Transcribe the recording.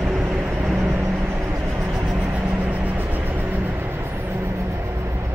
(no speech)